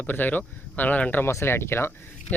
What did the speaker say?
பெருசாயிரும். அதனால் 2.5 மாதத்துலேயே அடிக்கலாம்.